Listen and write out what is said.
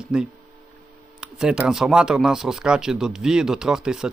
Цей трансформатор нас розкачує до 2 до 3 тисяч.